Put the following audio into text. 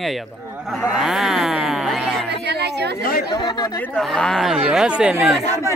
Ella, va. Ah. Ah, Jocelyn.